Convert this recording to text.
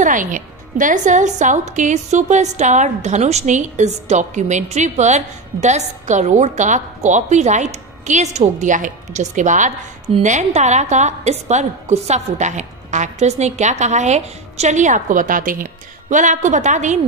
आई हैं। दरअसल साउथ के सुपरस्टार धनुष ने इस डॉक्यूमेंट्री पर 10 करोड़ का कॉपीराइट केस ठोक दिया है, जिसके बाद नयनतारा का इस पर गुस्सा फूटा है। एक्ट्रेस ने क्या कहा है, चलिए आपको बताते हैं। वेल, आपको बता दें,